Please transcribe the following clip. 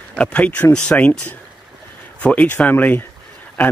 A patron saint for each family and